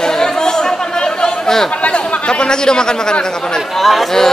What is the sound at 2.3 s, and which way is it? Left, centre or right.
A man's voice, left.